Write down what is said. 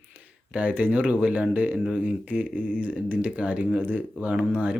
ഒരു 1500 രൂപ അല്ലാണ്ട് എനിക്ക് ഇതിന്റെ കാര്യങ്ങൾ ഇത് വേണമെന്ന് ആരും.